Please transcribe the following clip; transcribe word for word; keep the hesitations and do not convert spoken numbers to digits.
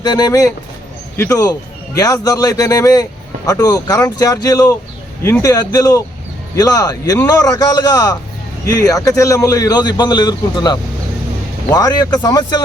అయితేనేమి, ఇటు గ్యాస్ ధరలు అయితేనేమి, అటు కరెంట్ ఛార్జీలు, ఇంటి అద్దెలు, ఇలా ఎన్నో రకాలుగా ఈ అక్క చెల్లెమ్మలు ఈరోజు ఇబ్బందులు ఎదుర్కొంటున్నారు. వారి యొక్క సమస్యలను.